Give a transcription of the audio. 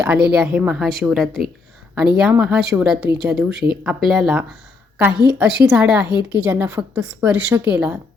आलेली आहे महाशिवरात्री आणि या महाशिवरात्रीच्या दिवशी आपल्याला काही अशी झाडं आहेत की ज्यांना फक्त स्पर्श केला.